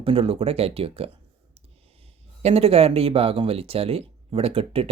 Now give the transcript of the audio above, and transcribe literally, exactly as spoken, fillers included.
ഉള്ളിൽ കൂടെ കയറ്റി വെക്കുക. എന്നിട്ട് കയറിന്റെ ഈ ഭാഗം വലിച്ചാൽ ഇവിടെ കെട്ട്.